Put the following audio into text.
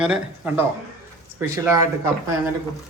അങ്ങനെ കണ്ടോ, സ്പെഷ്യലായിട്ട് കപ്പ അങ്ങനെ.